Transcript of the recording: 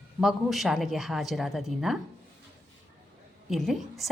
ಮಗು ಶಾಲೆಗೆ ಹಾಜರಾದ ದಿನ ಇಲ್ಲಿ.